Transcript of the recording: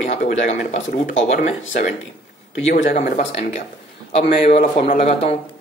यहाँ पे हो जाएगा मेरे पास रूट ओवर में 70। तो ये हो जाएगा मेरे पास एन कैप। अब मैं ये वाला फॉर्मूला लगाता हूँ।